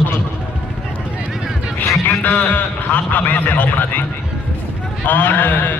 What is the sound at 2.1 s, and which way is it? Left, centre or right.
A man's voice, left.